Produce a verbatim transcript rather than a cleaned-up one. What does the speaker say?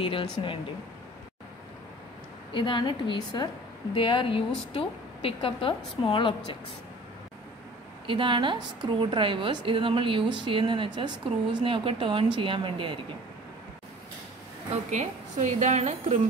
മെറ്റീരിയൽസിന് വേണ്ടി. ഇതാണ് tweezer. They are used to pick up small objects. ഇതാണ് സ്ക്രൂ ഡ്രൈവേഴ്സ്. ഇത് നമ്മൾ യൂസ് ചെയ്യുന്നതെന്ന് വെച്ചാൽ സ്ക്രൂസിനെയൊക്കെ ടേൺ ചെയ്യാൻ വേണ്ടിയായിരിക്കും. ഓക്കെ, സോ ഇതാണ് ക്രിമ്പ്.